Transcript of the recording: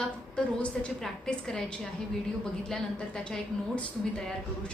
फक्त रोज त्याची प्रॅक्टिस करायची आहे. व्हिडिओ बघितल्यानंतर त्याच्या एक नोट्स तुम्ही तयार करू.